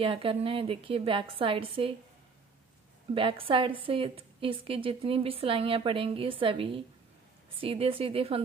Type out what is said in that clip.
क्या करना है, देखिए बैक साइड से इसकी जितनी भी सिलाइयाँ पड़ेंगी सभी सीधे सीधे।